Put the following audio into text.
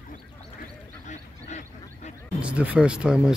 It's the first time I